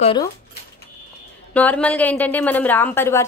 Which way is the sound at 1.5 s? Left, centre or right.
Centre.